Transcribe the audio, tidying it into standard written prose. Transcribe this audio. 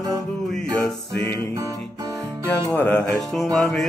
Não doía assim. E agora resta uma.